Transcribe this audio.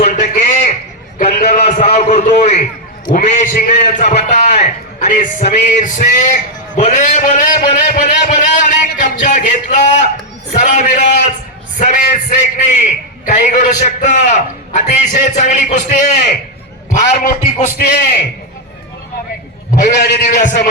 टक्के कंदरला सराव करतोय. उमेश शिंगणे यांचा पट्टा आहे आणि समीर शेख बोले बोले बोले बोले बोले आणि कब्जा घेतला सलामीलाच समीर शेखने. काही घडू शकत. अतिशय चांगली कुस्ती आहे, फार मोठी कुस्ती आहे. भव्य आणि दिव्य असं.